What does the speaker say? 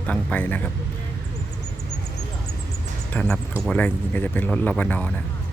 ตั้งไปนะครับ ถ้านับขบวนแรกจริงๆก็จะเป็นรถรบนนะ